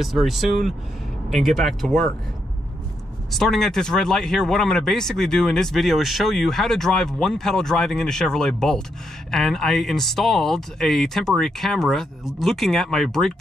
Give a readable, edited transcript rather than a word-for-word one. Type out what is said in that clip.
Very soon and get back to work. Starting at this red light here, what I'm going to basically do in this video is show you how to drive one pedal driving in a Chevrolet Bolt. And I installed a temporary camera looking at my brake